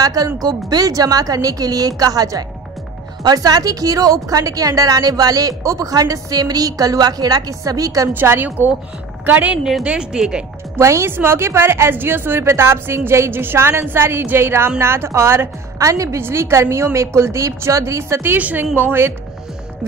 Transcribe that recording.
जाकर उनको बिल जमा करने के लिए कहा जाए। और साथ ही खीरो उपखंड के अंडर आने वाले उपखंड सेमरी कलुआखेड़ा के सभी कर्मचारियों को कड़े निर्देश दिए गए। वहीं इस मौके पर एसडीओ सूर्य प्रताप सिंह, जई जिशान अंसारी, जई रामनाथ और अन्य बिजली कर्मियों में कुलदीप चौधरी, सतीश सिंह, मोहित,